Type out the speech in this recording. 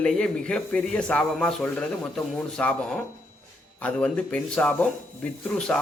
மிகப்பெரிய சாபமாக சொல்கிறது மொத்தம் 3 சாபம். அது வந்து பெண் சாபம், பித்ரு.